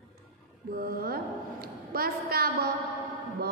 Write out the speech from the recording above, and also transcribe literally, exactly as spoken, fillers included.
ब बस का ब।